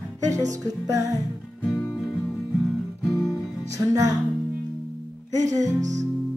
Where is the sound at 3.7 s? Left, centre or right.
Right.